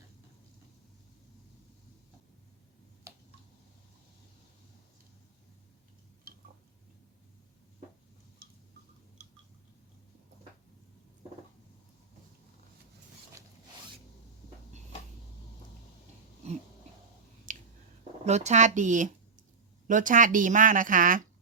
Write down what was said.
รสชาติดี รสชาติดีมากนะคะ